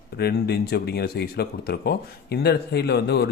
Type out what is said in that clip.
2 inch அப்படிங்கிற சைஸில் கொடுத்துருக்கோம். இந்த சைடில் வந்து ஒரு